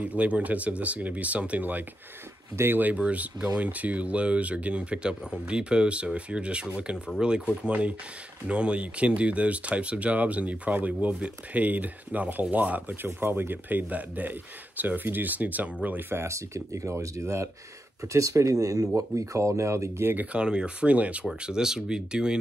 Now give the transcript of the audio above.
Labor intensive. This is going to be something like day laborers going to Lowe's or getting picked up at Home Depot. So if you're just looking for really quick money, normally you can do those types of jobs and you probably will be paid, not a whole lot, but you'll probably get paid that day. So if you just need something really fast, you can always do that. Participating in what we call now the gig economy or freelance work. So this would be doing